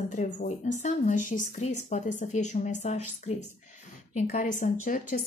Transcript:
Între voi. Înseamnă și scris, poate să fie și un mesaj scris, prin care să încerce.